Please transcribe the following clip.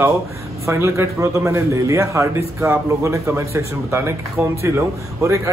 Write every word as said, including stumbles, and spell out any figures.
आओ, final cut pro तो मैंने ले लिया। हार्ड डिस्क का आप लोगों ने कमेंट सेक्शन बताना है कि कौन सी लूं और एक।